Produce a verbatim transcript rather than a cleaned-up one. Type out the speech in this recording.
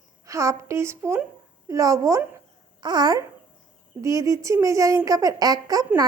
Half teaspoon লবণ আর দিয়ে দিচ্ছি মেজারিং কাপের এক কাপ।